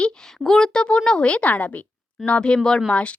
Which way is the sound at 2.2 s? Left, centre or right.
Left.